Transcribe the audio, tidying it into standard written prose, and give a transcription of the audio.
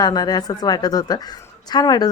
जाणार आहे असंच वाटत होतं. छान वाटत.